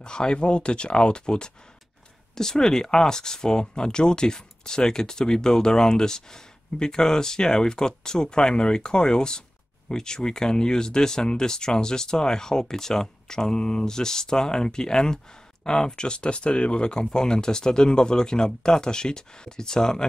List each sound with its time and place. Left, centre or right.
0.0 s speech: left